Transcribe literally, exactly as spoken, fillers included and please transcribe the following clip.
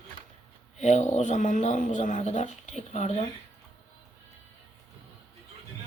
Ve o zamandan bu zamana kadar tekrardan.